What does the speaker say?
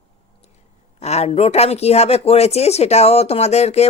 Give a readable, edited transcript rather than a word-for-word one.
আর ডোটা আমি কীভাবে করেছি সেটাও তোমাদেরকে।